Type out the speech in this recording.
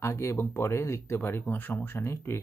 আগে এবং পরে লিখতে পারি, কোনো সমস্যা নেই। টু।